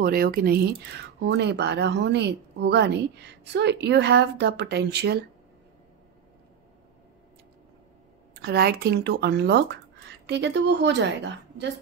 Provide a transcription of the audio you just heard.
हो रहे हो कि नहीं, हो नहीं पा रहा, हो नहीं, होगा नहीं, so you have the potential, right thing to unlock, ठीक है, तो वो हो जाएगा। जस्ट।